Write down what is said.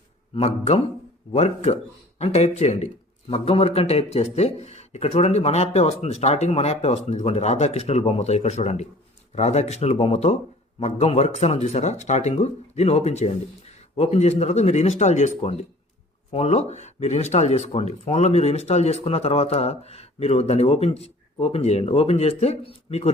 మగ్గం వర్క్ అని టైప్ చేయండి. మగ్గం వర్క్ అని టైప్ చేస్తే ఇక్కడ చూడండి, మన యాపే వస్తుంది. స్టార్టింగ్ మన యాపే వస్తుంది. ఇదిగోండి, రాధాకృష్ణుల బొమ్మతో. ఇక్కడ చూడండి, రాధాకృష్ణుల బొమ్మతో మగ్గం వర్క్స్ అని చూసారా స్టార్టింగ్. దీన్ని ఓపెన్ చేయండి. ఓపెన్ చేసిన తర్వాత మీరు ఇన్స్టాల్ చేసుకోండి. ఫోన్లో మీరు ఇన్స్టాల్ చేసుకోండి. ఫోన్లో మీరు ఇన్స్టాల్ చేసుకున్న తర్వాత మీరు దాన్ని ఓపెన్ చేయండి. ఓపెన్ చేస్తే మీకు